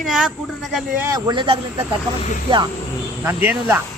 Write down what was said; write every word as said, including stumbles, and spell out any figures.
ಕೂಡ್ರನಾಗಲ್ಲಿ ಒಳ್ಳೇದಾಗ್ಲಿ ಅಂತ ಕರ್ಕೊಂಬಂದು ಬಿಡ್ತೀಯ, ನಂದೇನಿಲ್ಲ.